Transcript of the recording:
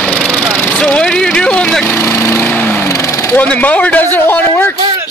So what do you do when the mower doesn't want to work?